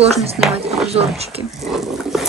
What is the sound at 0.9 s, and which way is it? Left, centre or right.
Speech, right.